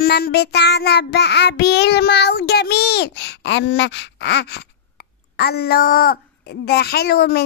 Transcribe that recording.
بتاعنا بقى بيلمع وجميل. اما الله ده حلو من.